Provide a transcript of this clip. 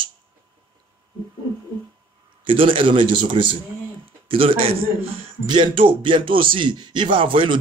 Qui donne aide au nom de Jésus-Christ. Qui donne aide. Bientôt, bientôt aussi, il va envoyer le